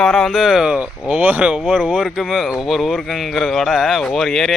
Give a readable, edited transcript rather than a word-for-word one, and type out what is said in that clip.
வாரம் வந்து ஒவ்வொரு ஊருக்குமே, ஒவ்வொரு ஊருக்குங்கிறத விட ஒவ்வொரு ஏரியா.